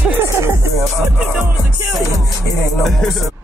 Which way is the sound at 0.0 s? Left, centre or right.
Right.